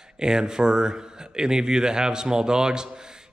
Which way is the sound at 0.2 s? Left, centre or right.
Centre.